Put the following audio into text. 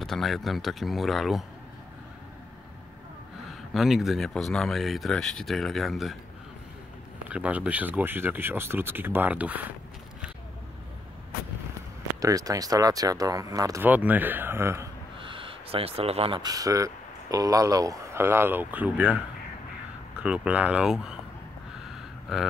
Na jednym takim muralu. No nigdy nie poznamy jej treści, tej legendy. Chyba żeby się zgłosić do jakichś ostródzkich bardów. To jest ta instalacja do nart wodnych, zainstalowana przy Lalo klubie. Klub Lalo.